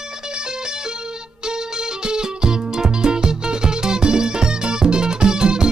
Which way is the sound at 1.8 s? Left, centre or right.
Centre.